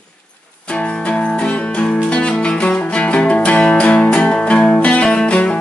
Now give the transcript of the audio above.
(no speech)